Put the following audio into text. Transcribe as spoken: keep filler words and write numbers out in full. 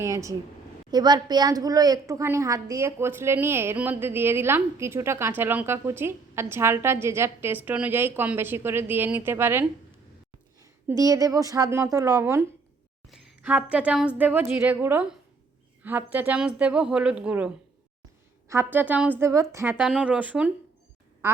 নিয়েছি। এবার পেঁয়াজগুলো একটুখানি হাত দিয়ে কচলে নিয়ে এর মধ্যে দিয়ে দিলাম কিছুটা কাঁচা লঙ্কা কুচি, আর ঝালটা যে যার টেস্ট অনুযায়ী কম বেশি করে দিয়ে নিতে পারেন। দিয়ে দেব স্বাদ মতো লবণ, হাফ চা চামচ দেবো জিরে গুঁড়ো, হাফ চা চামচ দেবো হলুদ গুঁড়ো, হাফ চা চামচ দেবো থেঁতানো রসুন।